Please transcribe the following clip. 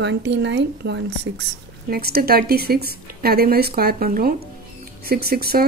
29 1 6. Next 36 அதே மாதிரி square பண்ணுறோம். 6 6 are.